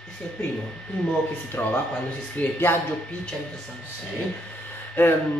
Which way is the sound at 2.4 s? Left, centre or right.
Left.